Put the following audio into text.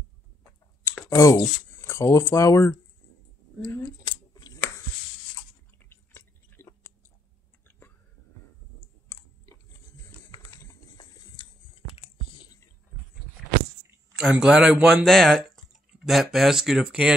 Oh, cauliflower? Mm-hmm. I'm glad I won that basket of candy.